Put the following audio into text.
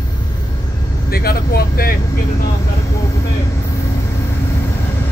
They gotta go up there. Who get it on, gotta go over there.